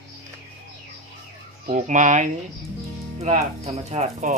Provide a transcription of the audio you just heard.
ปลูกไม้นี้ รากธรรมชาติก็